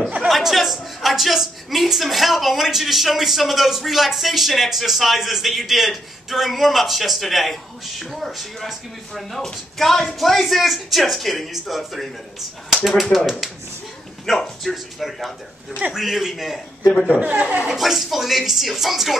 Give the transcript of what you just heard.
I just need some help. I wanted you to show me some of those relaxation exercises that you did during warm-ups yesterday. Oh, sure. So you're asking me for a note. Guys, places! Just kidding. You still have 3 minutes. Different choice. No, seriously, you better get out there. They're really mad. Different choice. The place is full of Navy SEALs. Something's going